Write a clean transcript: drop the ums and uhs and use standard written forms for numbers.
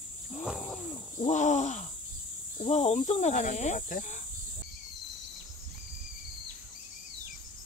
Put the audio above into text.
와, 와, 엄청 나가네. 나간 것 같아?